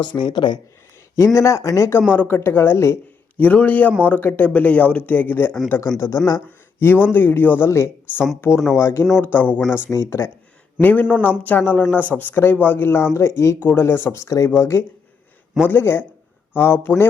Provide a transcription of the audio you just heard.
ಸ್ನೇಹಿತರೆ, ಇಂದಿನ ಅನೇಕ ಮಾರುಕಟ್ಟೆಗಳಲ್ಲಿ ಈರುಳ್ಳಿಯ ಮಾರುಕಟ್ಟೆ ಬೆಲೆ ಯಾವ ರೀತಿಯಾಗಿದೆ ಅಂತಕ್ಕಂಥದ್ದನ್ನು ಈ ಒಂದು ವಿಡಿಯೋದಲ್ಲಿ ಸಂಪೂರ್ಣವಾಗಿ ನೋಡ್ತಾ ಹೋಗೋಣ. ಸ್ನೇಹಿತರೆ, ನೀವಿನ್ನೂ ನಮ್ಮ ಚಾನಲನ್ನು ಸಬ್ಸ್ಕ್ರೈಬ್ ಆಗಿಲ್ಲ ಅಂದರೆ ಈ ಕೂಡಲೇ ಸಬ್ಸ್ಕ್ರೈಬ್ ಆಗಿ. ಮೊದಲಿಗೆ ಪುಣೆ.